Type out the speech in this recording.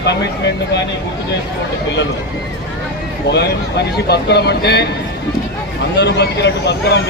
Commitment కానీ గుర్తు చేసుకోండి పిల్లలు. ఒక మనిషి బతకడం అంటే అందరూ బతికినట్టు బతకడం.